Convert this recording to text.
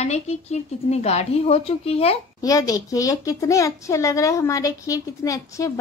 चने की खीर कितनी गाढ़ी हो चुकी है। यह देखिए, यह कितने अच्छे लग रहे हैं हमारे खीर, कितने अच्छे।